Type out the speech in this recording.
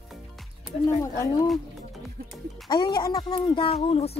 Ano, ano? Ayaw niya anak ng dahon. Gusto